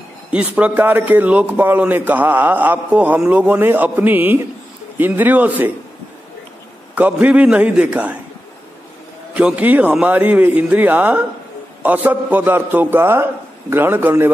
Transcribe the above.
इस प्रकार के लोकपालों ने कहा, आपको हम लोगों ने अपनी इंद्रियों से कभी भी नहीं देखा है, क्योंकि हमारी वे इंद्रियां असत पदार्थों का ग्रहण करने।